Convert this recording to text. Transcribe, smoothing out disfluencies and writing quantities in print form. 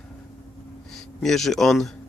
Mierzy on